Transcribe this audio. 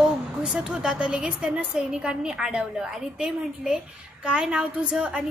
घुसत होता तर लगेच त्यांना सैनिकांनी अडवलं आणि ते म्हटले, काय नाव तुझं आणि